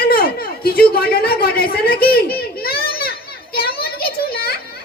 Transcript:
কেন, কিছু ঘটনা ঘটেছে নাকি? না না, তেমন কিছু না।